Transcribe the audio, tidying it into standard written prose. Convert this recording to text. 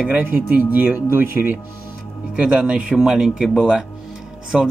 Фотографии этой дочери, когда она еще маленькой была.